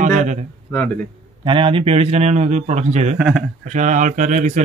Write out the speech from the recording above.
ഇതാണ്ടില്ലേ, ഞാൻ ആദ്യം പേടിച്ചിട്ട് തന്നെയാണ് ഇത് പ്രൊഡക്ഷൻ ചെയ്തത്. പക്ഷേ ആൾക്കാരുടെ റിസൾട്ട്.